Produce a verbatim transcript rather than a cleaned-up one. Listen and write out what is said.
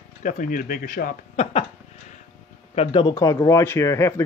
Definitely need a bigger shop. Got a double car garage here. Half of the